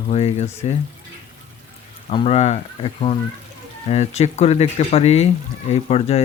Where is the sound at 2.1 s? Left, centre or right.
Left.